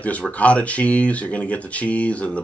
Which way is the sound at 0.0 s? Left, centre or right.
Left.